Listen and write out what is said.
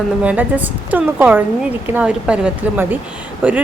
ഒന്നും വേണ്ട, ജസ്റ്റ് ഒന്ന് കുഴഞ്ഞിരിക്കുന്ന ആ ഒരു പരുവത്തിൽ മതി. ഒരു